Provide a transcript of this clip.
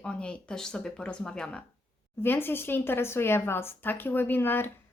O niej też sobie porozmawiamy. Więc jeśli interesuje Was taki webinar,